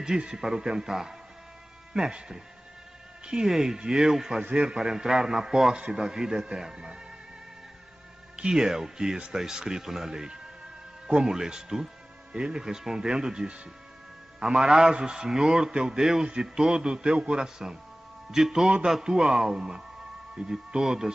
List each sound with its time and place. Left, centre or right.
0.2 s a man's voice: centre
3.3 s a man's voice: centre
8.5 s a man's voice: centre